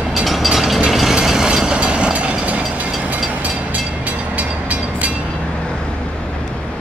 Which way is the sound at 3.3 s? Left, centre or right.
Right.